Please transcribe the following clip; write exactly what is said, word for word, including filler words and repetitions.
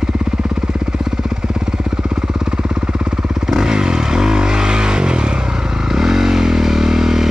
(no speech)